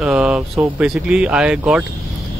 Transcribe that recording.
So basically I got